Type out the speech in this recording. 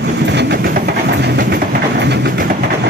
(no speech)